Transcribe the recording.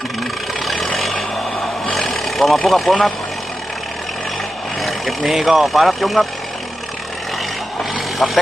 ก็มาพบกับผมนะครับ คลิปนี้ก็พารับชมครับ กับ